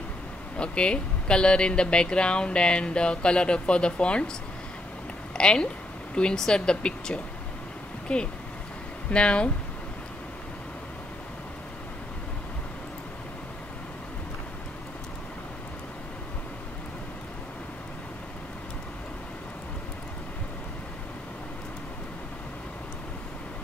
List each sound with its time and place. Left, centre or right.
0.6 s speech: left
5.4 s speech: centre